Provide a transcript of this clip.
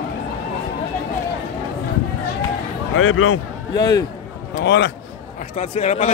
Aí, Brão. E aí? Na hora. A estrada era para.